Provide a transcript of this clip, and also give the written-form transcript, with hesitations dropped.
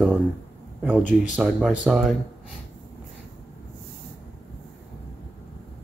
On LG side by side.